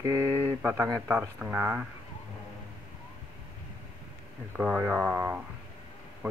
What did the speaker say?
Iki 4,5 hektar. Iku ya.